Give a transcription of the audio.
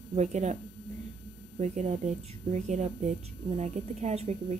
Rake it up. Rake it up, bitch. Rake it up, bitch. When I get the cash, rake it, rake.